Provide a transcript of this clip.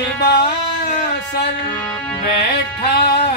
बासर बैठा।